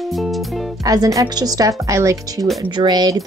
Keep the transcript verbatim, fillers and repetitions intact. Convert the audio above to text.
As an extra step, I like to drag